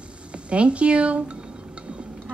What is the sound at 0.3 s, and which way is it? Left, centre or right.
Speech, right.